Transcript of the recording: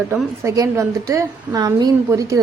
Second வந்துட்டு நான் மீன் பொரிக்கிற.